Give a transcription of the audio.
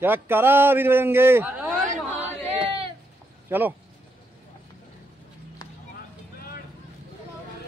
क्या करा वीर बजरंगे। चलो।